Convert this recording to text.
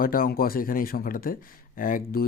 কয়টা অঙ্ক আছে এখানে এই সংখ্যাটাতে? 1 2।